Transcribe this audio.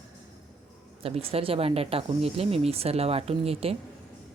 तर मिक्सरच्या भांड्यात टाकून घेतले. मी मिक्सरला वाटून घेते.